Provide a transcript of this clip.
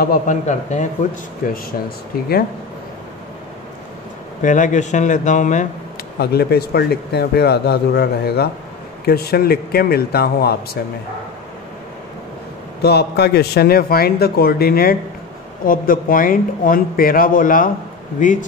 अब अपन करते हैं कुछ क्वेश्चंस, ठीक है। पहला क्वेश्चन लेता हूँ मैं, अगले पेज पर लिखते हैं, फिर आधा अधूरा रहेगा। क्वेश्चन लिख के मिलता हूँ आपसे मैं। तो आपका क्वेश्चन है find the coordinate of the point on parabola which